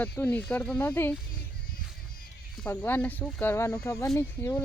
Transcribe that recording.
તું નીકળતો નથી. ભગવાનને શું કરવાનું ખબર નહીં એવું.